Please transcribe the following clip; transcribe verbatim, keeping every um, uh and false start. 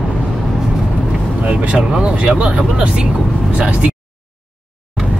A ver, pensaron, no, no, si abro, abro las cinco. O sea, las cinco.